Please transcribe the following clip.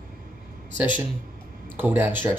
Session, cool down, stretch.